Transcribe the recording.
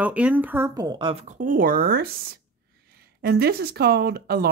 In purple, of course. And this is called a